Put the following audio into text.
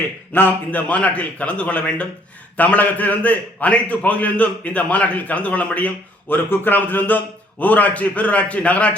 நாம் இந்த மாநாட்டில் கலந்து கொள்ள வேண்டும். தமிழகத்திலிருந்து அனைத்து பகுதியிலிருந்தும் இந்த மாநாட்டில் கலந்து கொள்ள முடியும். ஒரு குக்கிராமத்திலிருந்தும் ஊராட்சி, பேரூராட்சி, நகராட்சி.